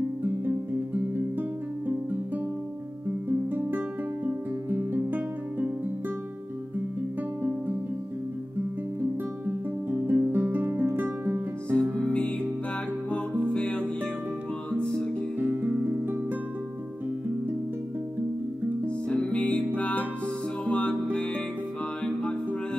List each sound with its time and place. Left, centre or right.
0.2 s music: right
3.3 s music: right
9.5 s music: right
11.7 s music: centre
15.3 s music: right
18.9 s music: centre